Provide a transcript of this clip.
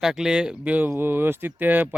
टाकले, व्यवस्थित ते.